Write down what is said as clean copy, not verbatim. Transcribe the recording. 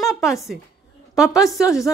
Pasi. Papa Serge eza.